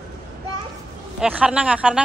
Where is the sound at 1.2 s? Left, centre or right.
Centre.